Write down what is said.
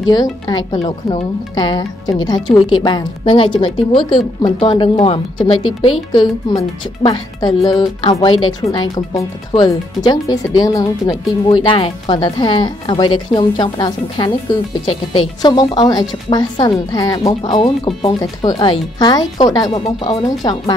យើងអាចប្រឡូកក្នុងការចង់និយាយថាជួយគេបានហ្នឹងហើយ។ ចំណុចទី1គឺមិនទាន់រឹងមាំចំណុចទី2គឺមិនច្បាស់ទៅលើអ្វីដែលខ្លួនឯងកំពុងតែធ្វើអញ្ចឹងវាស្រដៀងនឹងចំណុចទី1ដែរគ្រាន់តែថាអ្វីដែលខ្ញុំចង់ផ្ដោតសំខាន់នេះគឺបច្ចេកទេស។ សូមបងប្អូនឲ្យច្បាស់សិនថាបងប្អូនកំពុងតែធ្វើអីហើយគោលដៅរបស់បងប្អូននឹងចង់បា